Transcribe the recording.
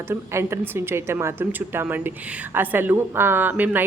మాత్రం ఎంట్రన్స్ నుంచి అయితే మాత్రం చుట్టామండి. అసలు మేము నైట్.